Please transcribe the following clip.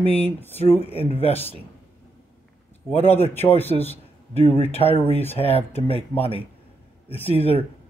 Mean through investing. What other choices do retirees have to make money? It's either